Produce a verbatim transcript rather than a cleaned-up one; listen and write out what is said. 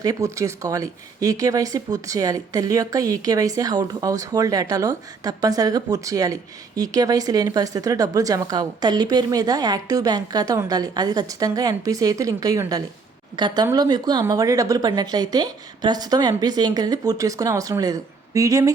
పూర్తి చేసుకోవాలి. ఈకేవైసీ పూర్తి చేయాలి. తల్లి యొక్క eKYC house hold డేటాలో తప్పనిసరిగా పూర్తి చేయాలి. ఈకేవైసీ లేని పరిస్థితుల్లో డబ్బులు జమ కావు. తల్లి పేరు మీద యాక్టివ్ బ్యాంక్ ఖాతా ఉండాలి. అది ఖచ్చితంగా ఎన్పీసీఐతో లింక్ అయి ఉండాలి. గతంలో మీకు అమ్మఒడి డబ్బులు పడినట్లయితే ప్రస్తుతం ఎన్పీసీఐ లింక్ అనేది పూర్తి చేసుకునే అవసరం లేదు. వీడియో మీకు.